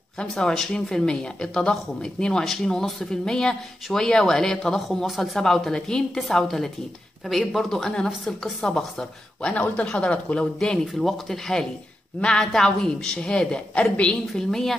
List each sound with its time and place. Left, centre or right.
0.3 s a woman's voice: centre
9.6 s speech: left
10.9 s speech: centre
14.2 s speech: centre